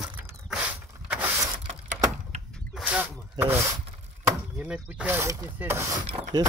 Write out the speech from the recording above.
Bıçak mı? Evet. Yemek bıçağı da keser. Kes.